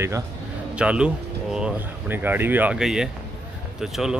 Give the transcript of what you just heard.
चालू, और अपनी गाड़ी भी आ गई है। तो चलो।